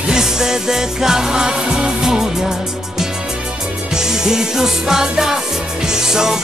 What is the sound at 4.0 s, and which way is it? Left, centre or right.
Music, centre.